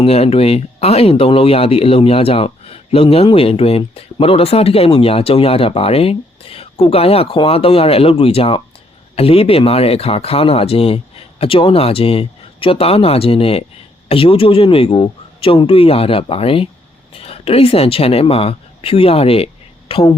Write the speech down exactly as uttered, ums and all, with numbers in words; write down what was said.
ငန်းအတွင်းအားအင်သုံးလို့ရသည့်အလုပ်များကြောင့်လုပ်ငန်းခွင်အတွင်းမတော်တဆထိခိုက်မှုများကြုံရတတ်ပါတယ်။ကိုကာယခွန်အားသုံးရတဲ့အလုပ်တွေကြောင့်အလေးပင်မာတဲ့အခါခါးနာခြင်း၊အကြောနာခြင်း၊ကြွက်သားနာခြင်းနဲ့အရိုးကျိုးခြင်းတွေကိုကြုံတွေ့ရတတ်ပါတယ်။တိရစ္ဆာန်ခြံထဲမှာဖြူရတဲ့ထုံ